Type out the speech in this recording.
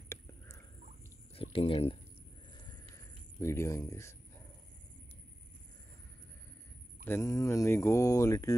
Sitting and videoing this. Then when we go a little